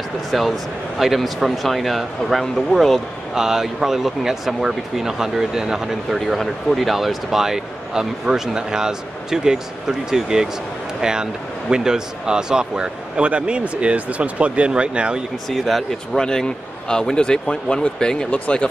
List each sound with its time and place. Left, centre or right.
0.3 s speech: centre
3.3 s speech: centre
15.5 s speech: centre; by 18.7 s left